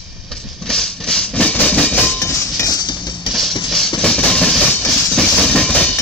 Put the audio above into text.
(no speech)